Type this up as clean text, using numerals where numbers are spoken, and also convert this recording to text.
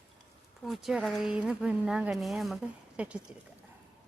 പൂച്ചയുടെ കയ്യിൽ നിന്ന് പൊന്നാങ്കണ്ണിയെ നമുക്ക് രക്ഷിച്ചെടുക്കാം.